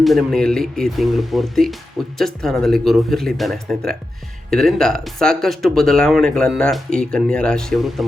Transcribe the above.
11ನೇ ಮನೆಯಲ್ಲಿ ಈ ತಿಂಗಳು ಪೂರ್ತಿ ಉಚ್ಚ ಸ್ಥಾನದಲ್ಲಿ ಗುರು ಇರಲಿದ್ದಾನೆ ಸ್ನೇಹಿತರೆ. ಇದರಿಂದ ಸಾಕಷ್ಟು ಬದಲಾವಣೆಗಳನ್ನು ಈ ಕನ್ಯಾ ರಾಶಿಯವರು ತಮ್ಮ